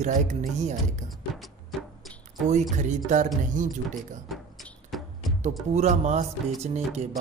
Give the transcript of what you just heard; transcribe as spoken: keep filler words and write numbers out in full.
ग्राहक नहीं आएगा, कोई खरीदार नहीं जुटेगा। तो पूरा मांस बेचने के बाद।